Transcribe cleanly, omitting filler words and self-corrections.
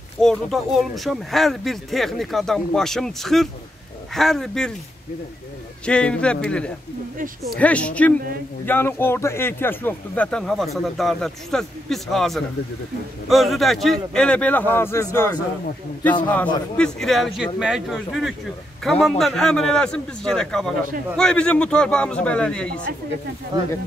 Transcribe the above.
Orduda olmuşam, hər bir texnikadan başım çıxır, hər bir şeyini də bilirəm. Heç kim, yəni orada ehtiyac yoxdur, vətən havası da darda düşsə biz hazırıq. Özü də ki, elə belə hazır deyil. Biz hazırıq. Biz irəli getməyi gözləyirik ki, komandan əmr eləsin, biz gedək qabağa. Qoy bizim bu torpağımızı bələdiyyə yesin.